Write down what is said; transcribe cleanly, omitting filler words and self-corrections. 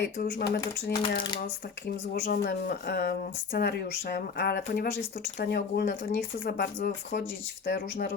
Tu już mamy do czynienia no, z takim złożonym scenariuszem, ale ponieważ jest to czytanie ogólne, to nie chcę za bardzo wchodzić w te różne